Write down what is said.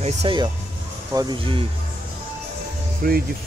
É isso aí, ó. PUBG Free.